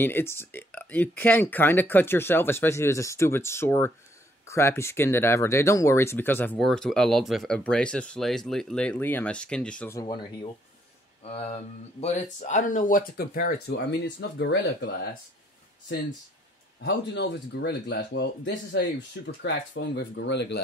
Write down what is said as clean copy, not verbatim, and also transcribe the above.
You can kind of cut yourself, especially with a stupid sore, crappy skin that I ever did. Don't worry, it's because I've worked a lot with abrasives lately, and my skin just doesn't want to heal. But it's, I don't know what to compare it to. I mean, it's not Gorilla Glass, since, how do you know if it's Gorilla Glass? Well, this is a super cracked phone with Gorilla Glass.